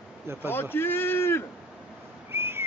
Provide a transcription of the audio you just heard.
Y a pas de Tranquille.